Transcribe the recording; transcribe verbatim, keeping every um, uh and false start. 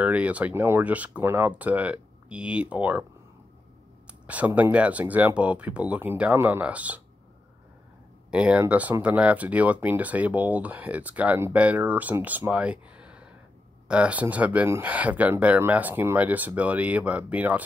It's like, no, we're just going out to eat or something. That's an example of people looking down on us. And that's something I have to deal with being disabled. It's gotten better since my, uh, since I've been, I've gotten better at masking my disability, but being autistic.